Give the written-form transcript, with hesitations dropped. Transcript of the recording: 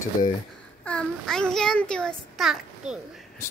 Today? I'm gonna do a stocking.